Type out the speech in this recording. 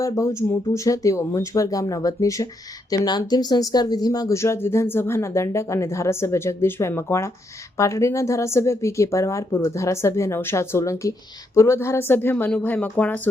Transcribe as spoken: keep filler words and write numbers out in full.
બહુ જ મોટું છે. તેઓ મુંજપર ગામના વતની છે. તેમના અંતિમ સંસ્કાર વિધિમાં ગુજરાત વિધાનસભાના દંડક અને ધારાસભ્ય જગદીશભાઈ મકવાણા, પાટડીના ધારાસભ્ય પી કે પરમાર, પૂર્વ ધારાસભ્ય નૌશાદ સોલંકી, પૂર્વ ધારાસભ્ય મનુભાઈ મકવાણા.